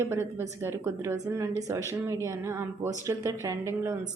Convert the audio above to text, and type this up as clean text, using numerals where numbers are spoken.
భరద్వాజ్ గారు కొద్ది రోజుల నుండి సోషల్ మీడియాను ఆమె పోస్టులతో ట్రెండింగ్లో.